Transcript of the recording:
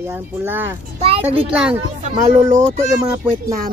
Ayan, pula. Saglit lang, maluluto yung mga puwet namin.